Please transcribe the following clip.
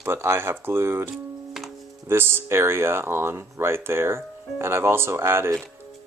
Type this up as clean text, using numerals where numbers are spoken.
But I have glued this area on right there, and I've also added